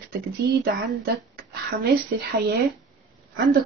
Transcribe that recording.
تجديد، عندك حماس للحياة، عندك.